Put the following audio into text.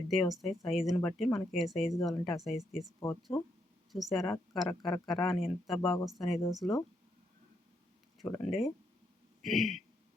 వస్తాయి. సైజుని బట్టి మనకి ఏ సైజు కావాలంటే ఆ సైజు తీసుకోవచ్చు. చూసారా, కర కర కర అని ఎంత బాగా వస్తున్నాయి దోశలు చూడండి.